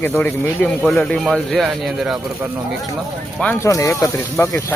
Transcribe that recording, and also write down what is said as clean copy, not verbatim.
કે થોડીક medium quality માલ છે આની અંદર આ પ્રકારનો મિક્સમાં 531. બાકી.